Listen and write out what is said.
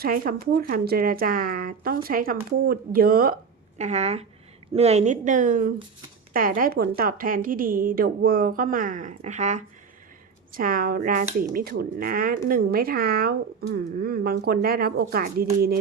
ใช้คำพูดคำเจรจา ต้องใช้คำพูดเยอะนะคะ เหนื่อยนิดนึง แต่ได้ผลตอบแทนที่ดี The World ก็มานะคะ ชาวราศีมิถุนนะหนึ่งไม้เท้าบางคนได้รับโอกาสดีๆใน